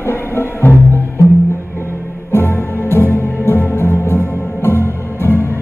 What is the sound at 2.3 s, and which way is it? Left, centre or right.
Music, left.